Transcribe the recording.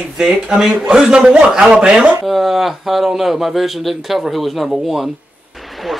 Vic. I mean, who's number one? Alabama? I don't know. My vision didn't cover who was number one. Of course.